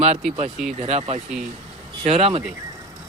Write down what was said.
इमारतीपाशी, घरापाशी, शहरामध्ये.